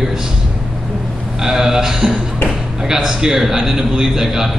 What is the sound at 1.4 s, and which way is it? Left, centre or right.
Speech, centre.